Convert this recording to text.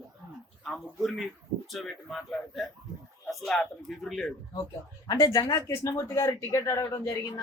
ఆ ముగ్గురిని కూర్చోబెట్టి మాట్లాడితే అసలు అతనికి ఎదురులేదు. ఓకే, అంటే జంగా కృష్ణమూర్తి గారు టికెట్ అడగడం జరిగింది.